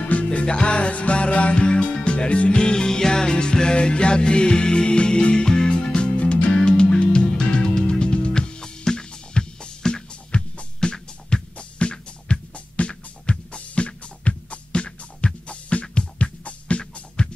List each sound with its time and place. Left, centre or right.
0.0 s music: left
5.9 s music: left
6.5 s music: left